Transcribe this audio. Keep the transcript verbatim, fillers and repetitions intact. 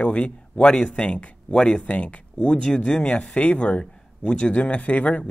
Ouvir "What do you think? What do you think? Would you do me a favor? Would you do me a favor?"